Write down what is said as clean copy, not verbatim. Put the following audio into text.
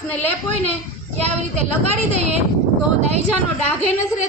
ને લેપ હોય ને એ આવી રીતે લગાડી દઈએ તો દાઈજાનો ડાઘે નથી.